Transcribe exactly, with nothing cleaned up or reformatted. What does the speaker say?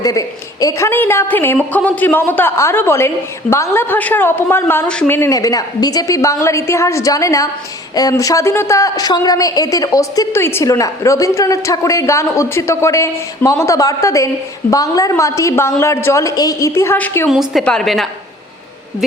দেবে। এখানেই না থেমে মুখ্যমন্ত্রী মমতা আরও বলেন, বাংলা ভাষার অপমান মানুষ মেনে নেবে না। বিজেপি বাংলার ইতিহাস জানে না, এম, স্বাধীনতা সংগ্রামে এদের অস্তিত্বই ছিল না। রবীন্দ্রনাথ ঠাকুরের গান উদ্ধৃত করে মমতা বার্তা দেন, বাংলার মাটি, বাংলার জল, এই ইতিহাস কেউ মুছতে পারবে না।